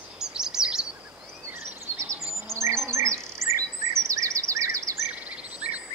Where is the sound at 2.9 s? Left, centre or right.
Right.